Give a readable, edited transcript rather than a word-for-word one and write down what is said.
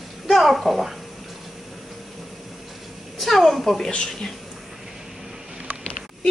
Dookoła. Całą powierzchnię.